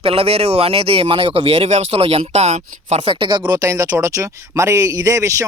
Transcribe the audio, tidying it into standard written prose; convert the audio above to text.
పిల్లవేరు అనేది మన యొక్క వేరు వ్యవస్థలో ఎంత పర్ఫెక్ట్గా గ్రోత్ అయిందో చూడొచ్చు. మరి ఇదే విషయం.